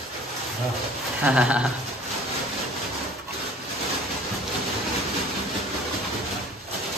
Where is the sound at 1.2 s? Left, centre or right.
Centre.